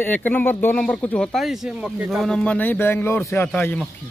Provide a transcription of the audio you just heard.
एक नंबर दो नंबर कुछ होता है इसे मक्के का? दो नंबर नहीं, बेंगलोर से आता है ये मक्की।